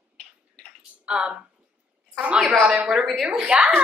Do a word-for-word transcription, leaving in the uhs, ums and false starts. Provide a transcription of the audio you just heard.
Um, Tell me about it. What are we doing? Yeah.